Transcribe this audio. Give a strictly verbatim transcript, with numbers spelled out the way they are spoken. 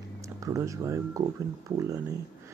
Produced by Govind Pulani.